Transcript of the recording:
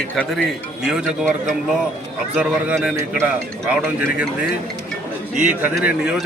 కదిరి నియోజకవర్గంలో అబ్జర్వర్గా నేను ఇక్కడ రావడం జరిగింది. ఈ కదిరి.